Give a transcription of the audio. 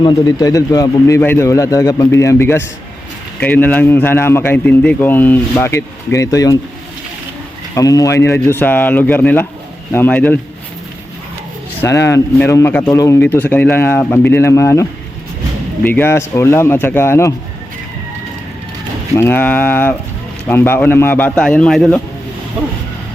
Naman to dito, idol, pero ang problema, idol, wala talaga pambili ng bigas. Kayo na lang sana makaintindi kung bakit ganito yung pamumuhay nila dito sa lugar nila na mga idol. Sana merong makatulong dito sa kanila nga pambili ng mga ano, bigas, ulam at saka ano, mga pambaon ng mga bata. Ayan mga idol, oh.